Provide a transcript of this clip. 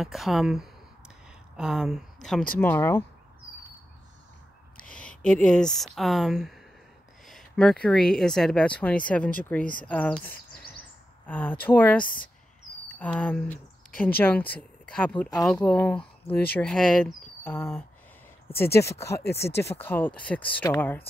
Come tomorrow. It is, Mercury is at about 27 degrees of Taurus, conjunct Caput Algol, lose your head. It's a difficult fixed star.